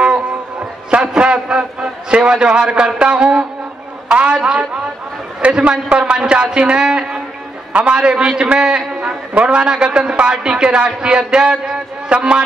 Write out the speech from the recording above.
सत सत सेवा जोहार करता हूं। आज इस मंच पर मंचासीन है हमारे बीच में गोंडवाना गणतंत्र पार्टी के राष्ट्रीय अध्यक्ष सम्मान।